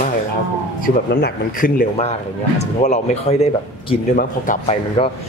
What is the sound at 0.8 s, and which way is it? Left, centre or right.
A man's voice, centre.